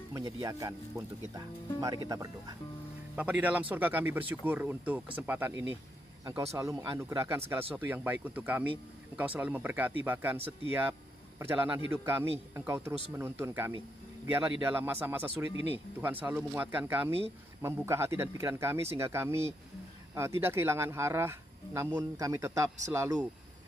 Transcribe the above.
Menyediakan untuk kita. Mari kita berdoa. Bapa di dalam surga, kami bersyukur untuk kesempatan ini. Engkau selalu menganugerahkan segala sesuatu yang baik untuk kami. Engkau selalu memberkati bahkan setiap perjalanan hidup kami. Engkau terus menuntun kami. Biarlah di dalam masa-masa sulit ini, Tuhan selalu menguatkan kami, membuka hati dan pikiran kami sehingga kami tidak kehilangan arah, namun kami tetap selalu